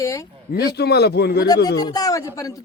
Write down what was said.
मीच तुम्हाला फोन करीत होतो. 10 वाजेपर्यंत.